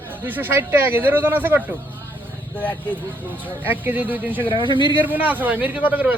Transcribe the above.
260 টাকা কেজি। এর ওজন আছে কত? 1 কেজি 200-300 গ্রাম। আচ্ছা, মির্গের পোনা আছে ভাই, মির্গে কত করে?